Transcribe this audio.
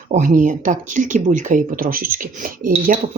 огні, так, тільки булькає потрошечки. І я